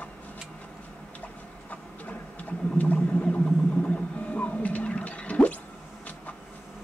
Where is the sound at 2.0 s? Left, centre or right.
Left.